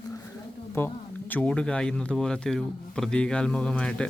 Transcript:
അപ്പോൾ ചൂട് കായുന്നത് പോലത്തെ ഒരു പ്രതീകാത്മകമായിട്ട്.